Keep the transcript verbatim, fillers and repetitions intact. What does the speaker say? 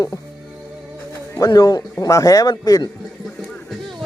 มันอยู่มาแหมันปิ่น